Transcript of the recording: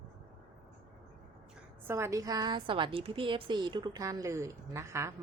สวัสดีค่ะ สวัสดีพี่พี่ FC ทุกๆท่านเลยนะคะ